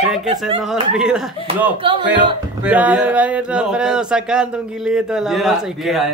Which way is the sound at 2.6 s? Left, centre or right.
Centre.